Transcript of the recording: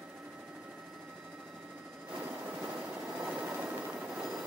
(no speech)